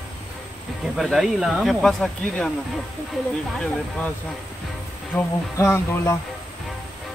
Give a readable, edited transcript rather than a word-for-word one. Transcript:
Es que es verdad, y la amo. ¿Qué pasa aquí, Diana? ¿Qué le pasa? Yo buscándola.